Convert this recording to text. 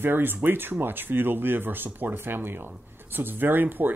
Varies way too much for you to live or support a family on. So it's very important.